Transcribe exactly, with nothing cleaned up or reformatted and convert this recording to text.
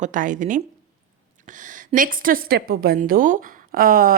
ಹಾಕೋತಾ ಇದ್ದೀನಿ. Next step ಬಂದು.